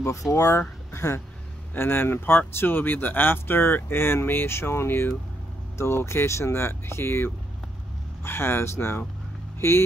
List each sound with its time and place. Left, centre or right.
0.0 s speech: left